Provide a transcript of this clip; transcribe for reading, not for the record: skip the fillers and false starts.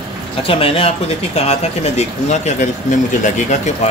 अच्छा, मैंने आपको देखिए कहा था कि मैं देखूंगा कि अगर इसमें मुझे लगेगा कि।